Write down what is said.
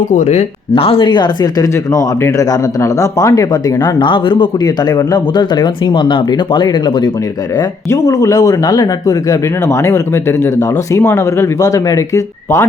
ஒரு நாகரிக அரசியல் தெரிஞ்சுக்கணும் அப்படின்ற காரணத்தினால தான் பாண்டே பார்த்தீங்கன்னா நான் விரும்பக்கூடிய தலைவன்ல முதல் தலைவன் சீமான் தான் அப்படின்னு பல இடங்களை பதிவு பண்ணியிருக்காரு. இவங்களுக்குள்ள ஒரு நல்ல நட்பு இருக்கு அப்படின்னு நம்ம அனைவருக்குமே தெரிஞ்சிருந்தாலும் சீமான் அவர்கள் விவாத மேடைக்கு பாண்டே